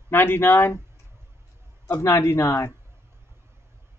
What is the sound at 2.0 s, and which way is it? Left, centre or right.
Speech, left.